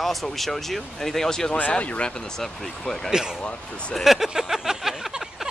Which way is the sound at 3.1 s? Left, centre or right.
Centre.